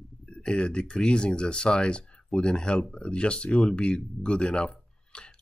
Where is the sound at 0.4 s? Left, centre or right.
Centre.